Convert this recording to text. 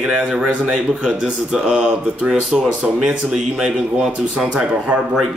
It as it resonate, because this is the Three of Swords. So mentally, you may have been going through some type of heartbreak.